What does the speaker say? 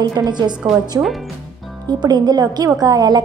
ఆయిల్తోనే చేసుకోవచ్చు. ఇప్పుడు ఇందులోకి ఒక.